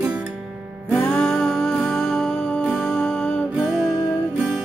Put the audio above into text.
Thou art worthy.